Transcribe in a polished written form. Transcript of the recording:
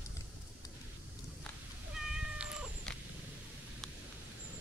(no speech)